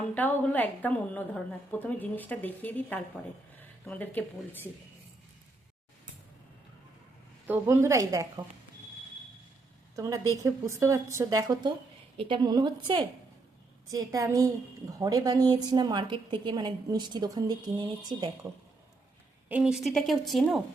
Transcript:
নামটাও হলো একদম অন্য ধরনের। প্রথমে জিনিসটা দেখিয়ে দিই, তারপরে তোমাদেরকে বলছি। তো বন্ধুরা এই দেখো, তোমরা দেখে বুঝতে পারছো। দেখো তো, এটা মনে হচ্ছে যে এটা আমি ঘরে বানিয়েছি না মার্কেট থেকে, মানে মিষ্টি দোকান দিয়ে কিনে এনেছি। দেখো, এই মিষ্টিটা কেউ চেনো?